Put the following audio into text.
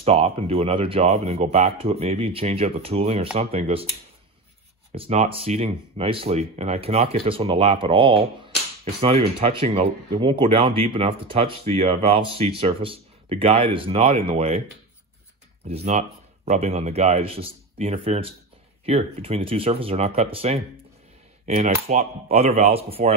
Stop and do another job and then go back to it maybe and change out the tooling or something, because it's not seating nicely, and I cannot get this one to lap at all. It's not even touching it won't go down deep enough to touch the valve seat surface. The guide is not in the way. It is not rubbing on the guide. It's just the interference here between the two surfaces are not cut the same. And I swapped other valves before I